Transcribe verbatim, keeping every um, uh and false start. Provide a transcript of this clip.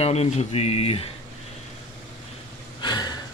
Down into the